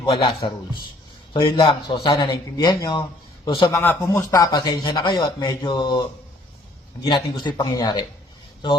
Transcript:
Wala sa rules. So yun lang. So sana naintindihan nyo. So sa mga pumusta, pasensya na kayo at medyo hindi natin gusto yung pangyayari. So